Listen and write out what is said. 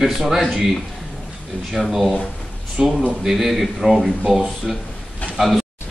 Personaggi, diciamo, sono dei veri e propri boss allo.